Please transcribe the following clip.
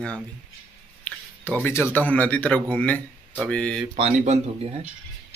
यहाँ भी। तो अभी चलता हूँ नदी तरफ घूमने। तो अभी पानी बंद हो गया है।